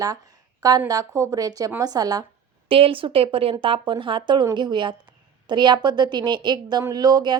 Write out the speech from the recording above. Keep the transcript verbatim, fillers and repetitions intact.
कांदा खोबऱ्याचा मसाला तेल सुटेपर्यंत आपण हा तळून घेऊयात. तर या पद्धतीने एकदम लो गॅस.